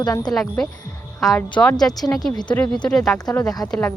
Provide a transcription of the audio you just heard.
আনতে লাগবে। আর জ্বর যাচ্ছে নাকি ভিতরে ভিতরে ডাক্তারও দেখাতে লাগবে।